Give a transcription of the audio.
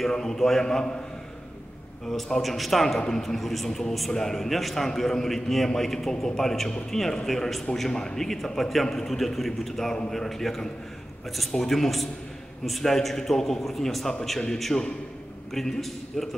Yra naudojama spaudžiant štangą gulint ant horizontalaus suolelio. Ne, štanga yra nuleidinėjama iki tol, kol paliečia krūtinę ir tada yra išspaudžiama. Lygiai ta pati amplitudė turi būti daroma ir atliekant atsispaudimus. Nusileidžiu iki tol, kol krūtinės apačią liečiu grindis ir tada.